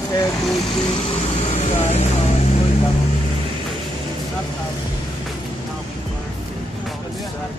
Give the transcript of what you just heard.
1, 2, 3, 4, 5, 6, 7, 8।